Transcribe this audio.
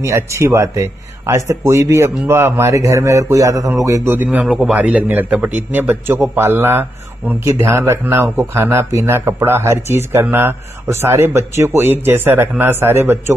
अच्छी बात है। आज तक कोई भी हमारे घर में अगर कोई आता तो हम लोग एक दो दिन में हम लोग को भारी लगने लगता है, बट इतने बच्चों को पालना, उनकी ध्यान रखना, उनको खाना पीना कपड़ा हर चीज करना और सारे बच्चों को एक जैसा रखना, सारे बच्चों।